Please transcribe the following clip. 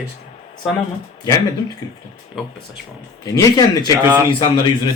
Keşke. Sana mı? Gelmedi mi tükürükten? Yok be, saçmalama. E niye kendini çekiyorsun, insanlara yüzüne?